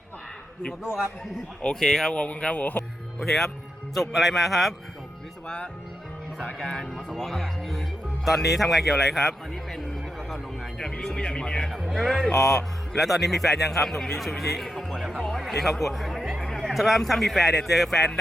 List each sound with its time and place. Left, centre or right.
1.6 s speech: centre
2.2 s speech: left
3.2 s speech: centre
4.1 s a man's voice: centre
6.6 s speech: centre
10.2 s a sound: centre
11.0 s speech: centre
11.7 s speech: centre
11.9 s speech: centre
13.0 s a man's voice: centre
16.4 s a sound: centre
17.0 s a man's voice: centre